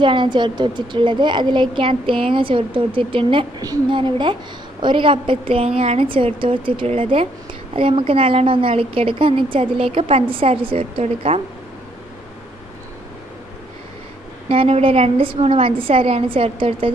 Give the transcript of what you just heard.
ഞാൻ ചേർത്ത് കൊടുത്തിട്ടുള്ളത്. അതിലേക്ക് ഞാൻ തേങ്ങ ചേർത്ത് കൊടുത്തിട്ടുണ്ട്. ഞാനിവിടെ 1 കപ്പ് തേങ്ങയാണ് ചേർത്ത് കൊടുത്തിട്ടുള്ളത്. അത് നമുക്ക് നല്ലോണം ഒന്ന് ഇളക്കിയെടുക്കാം. എന്നിട്ട് അതിലേക്ക് പഞ്ചസാര ചേർത്ത് കൊടുക്കാം. ഞാനിവിടെ 2 സ്പൂൺ പഞ്ചസാരയാണ് ചേർത്ത് കൊടുത്തത്.